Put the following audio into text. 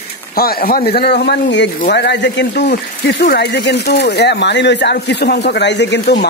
হয়, মিজানুৰ ৰহমান, গোহাঁই ৰাইজে কিন্তু কিছু ৰাইজে কিন্তু মানি লৈছে আৰু কিছু সংখ্যক ৰাইজে কিন্তু।